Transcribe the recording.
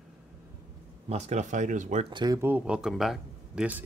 Mascara Fighters Worktable, welcome back. This